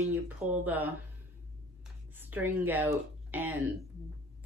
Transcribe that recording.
You pull the string out and